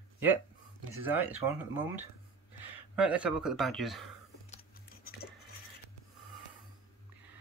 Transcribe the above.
Yep, this is alright, this one at the moment. Right, let's have a look at the badges.